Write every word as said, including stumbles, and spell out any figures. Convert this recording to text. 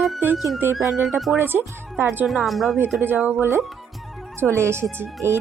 হাঁটতেই কিন্তু এই প্যান্ডেলটা পড়েছে, তার জন্য আমরাও ভেতরে যাব বলে চলে এসেছি। এই।